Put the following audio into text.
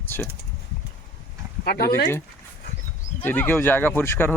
হচ্ছে। এদিকেও জায়গা পরিষ্কার।